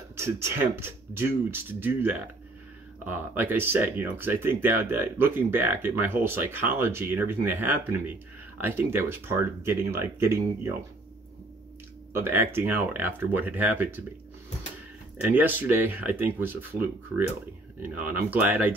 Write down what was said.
To tempt dudes to do that. Like I said, you know, because I think that looking back at my whole psychology and everything that happened to me, I think that was part of getting, you know, of acting out after what had happened to me. And yesterday, I think, was a fluke, really, you know, and I'm glad I